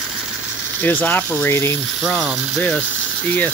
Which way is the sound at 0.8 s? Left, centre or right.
Centre.